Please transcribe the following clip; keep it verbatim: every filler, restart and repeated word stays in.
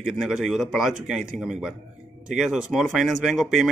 कितने का चाहिए होता है, पढ़ा चुके हैं I think हम एक बार, ठीक है। So small finance bank और पेमेंट।